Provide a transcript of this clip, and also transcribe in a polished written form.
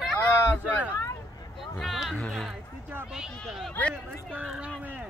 All right. Good job, both of you guys. Let's go, Roman.